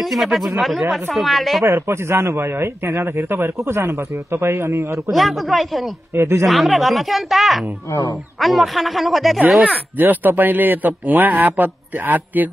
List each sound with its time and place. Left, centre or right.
0.0 s speech: centre
1.6 s a man's voice: right
5.1 s speech: centre
6.1 s a man's voice: right
6.4 s speech: centre
9.9 s a man's voice: right